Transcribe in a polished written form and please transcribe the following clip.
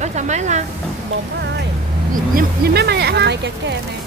Sao mấy啦？冇買。你咩買啊？買嘅嘅咩？